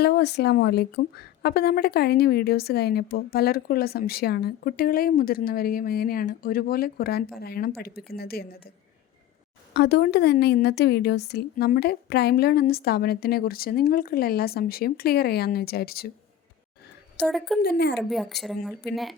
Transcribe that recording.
Hello, അസ്സലാമു അലൈക്കും. അപ്പോൾ നമ്മുടെ കഴിഞ്ഞ വീഡിയോസ് കഴിഞ്ഞപ്പോൾ പലർക്കുമുള്ള സംശയമാണ് കുട്ടികളെയും മുതിർന്നവരെയും എങ്ങനെയാണ് ഒരുപോലെ ഖുർആൻ പാരായണം പഠിപ്പിക്കുന്നത് എന്നത്. അതുകൊണ്ട് തന്നെ ഇന്നത്തെ വീഡിയോസിൽ നമ്മുടെ പ്രൈം ലേൺ എന്ന സ്ഥാപനത്തിനെ കുറിച്ച് നിങ്ങൾക്കുള്ള എല്ലാ സംശയവും ക്ലിയർ ചെയ്യാമെന്ന് വിചാരിച്ചു. തുടക്കം തന്നെ അറബി അക്ഷരങ്ങൾ, പിന്നെ